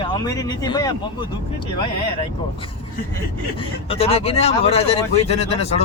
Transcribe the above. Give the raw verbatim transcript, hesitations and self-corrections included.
અમીરી નથી ભાઈ, આ પગું દુખે છે ભાઈ, અહીંયા રાખ્યો. તો તને કીને આમ વરાજાની ફૂઈ થઈને તને.